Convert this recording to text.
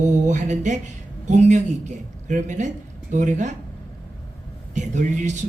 하는데 공명 있게 그러면은 노래가 되돌릴 수.